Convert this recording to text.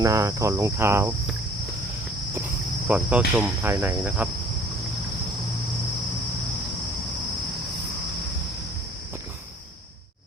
นาถอดรองเท้า ก่อนเข้าชมภายในนะครับ